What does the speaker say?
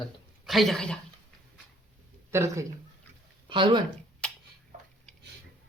ખાઈ જા, ખાઈ જા, તરત ખાઈ જા. સારું હે ને?